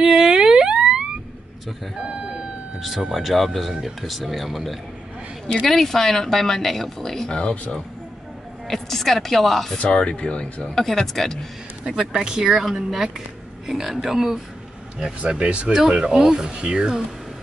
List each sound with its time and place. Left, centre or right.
0.0 s a sound: centre
2.0 s speech: right
3.1 s speech: centre
7.2 s speech: left
8.6 s speech: centre
9.8 s speech: centre
10.7 s speech: centre
11.8 s speech: centre
13.7 s speech: centre
15.0 s speech: right